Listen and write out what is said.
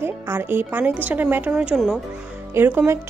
আর এই পানির তৃষ্ণাটা মেটানোর জন্য এরকম একটি